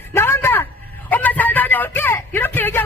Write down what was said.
나간다! 엄마 잘 다녀올게! 이렇게 얘기하고.